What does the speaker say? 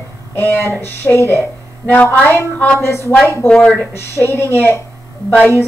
and shade it. Now I'm on this whiteboard shading it by using